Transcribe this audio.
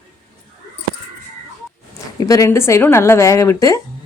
இப்போ ரெண்டு சைடும் நல்லா வேக விட்டு.